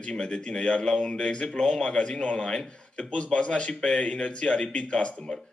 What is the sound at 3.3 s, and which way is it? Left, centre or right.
Speech, left.